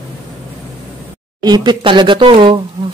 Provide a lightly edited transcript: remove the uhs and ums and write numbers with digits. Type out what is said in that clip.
Ipit talaga to, oh.